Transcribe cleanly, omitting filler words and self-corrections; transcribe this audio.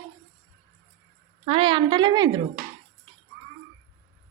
అరే అంటలేవేంద్రు?